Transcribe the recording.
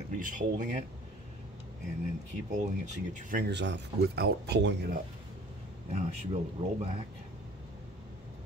At least holding it, and then keep holding it so you get your fingers off without pulling it up. Now I should be able to roll back.